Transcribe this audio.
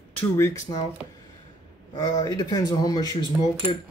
2 weeks now. It depends on how much you smoke it.